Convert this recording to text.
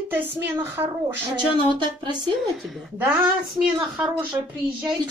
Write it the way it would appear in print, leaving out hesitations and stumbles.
Эта смена хорошая. А что, она вот так просила тебя? Да, смена хорошая, приезжай. Ты.